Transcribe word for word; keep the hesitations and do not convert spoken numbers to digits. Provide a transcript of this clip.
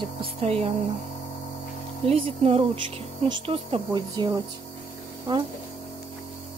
Постоянно. Лезет на ручки. Ну что с тобой делать, а?